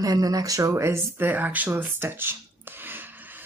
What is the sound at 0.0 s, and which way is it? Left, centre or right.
Speech, right.